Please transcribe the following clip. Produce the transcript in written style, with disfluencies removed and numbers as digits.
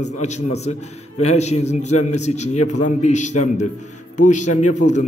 Açılması ve her şeyinizin düzelmesi için yapılan bir işlemdir. Bu işlem yapıldığında